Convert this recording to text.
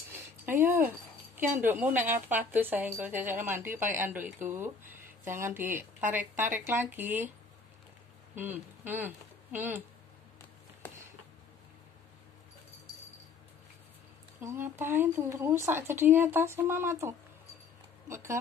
Ayo, ki andukmu nek arep adus ae engko sesuk mandi pakai anduk itu. Jangan ditarik-tarik lagi. Mau ngapain tuh? Rusak jadinya tasnya mama tuh.